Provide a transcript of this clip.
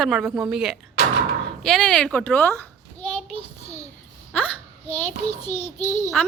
ಮಾಡ್ಬೇಕು ಮಮ್ಮಿಗೆ. ಏನೇನು ಹೇಳ್ಕೊಟ್ರು? ABC. ಆ? ABCD.